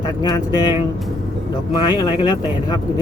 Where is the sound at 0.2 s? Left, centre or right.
Centre.